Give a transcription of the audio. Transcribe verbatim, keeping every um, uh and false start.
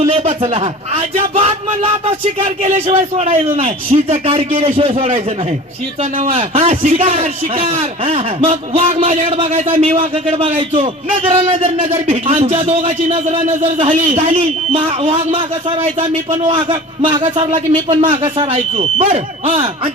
लय बचला. अजिबात म्हणलं, आता शिकार केल्याशिवाय सोडायचं नाही. शीचा कार केल्याशिवाय सोडायचं नाही. शीचा नवा. हा, शिकार. शिकार. हा, हा. मग वाघ माझ्याकडे बघायचा, मी वाघाकडे बघायचो. नजरा नजर नजर भेटली. आमच्या दोघाची नजरा नजर झाली. झाली. मा- वाघ माग सरायचा, मी पण वाघ माग सरला की मी पण माग सरायचो. बर. हा. आणि.